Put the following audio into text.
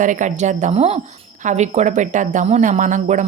Cut చేద్దాము, అవి కూడా పెట్టేద్దాము, మనం కూడా.